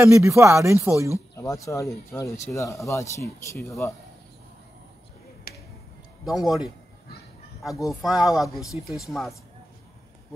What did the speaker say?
Me before I arrange for you. Baba, tuale, tuale, chill out. Baba, chill, chill, Baba. Don't worry. I go find how I go see face mask.